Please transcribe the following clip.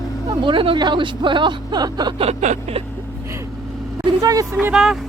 모래놀이 하고 싶어요. 등장했습니다.